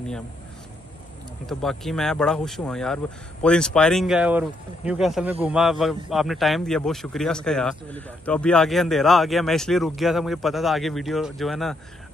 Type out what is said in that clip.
तो बाकी मैं बड़ा खुश हुआ यार, बहुत इंस्पायरिंग है और न्यू कैसल में घूमा, आपने टाइम दिया, बहुत शुक्रिया उसका यार। तो अभी आगे अंधेरा आ गया, मैं इसलिए रुक गया था, मुझे पता था आगे वीडियो जो है ना।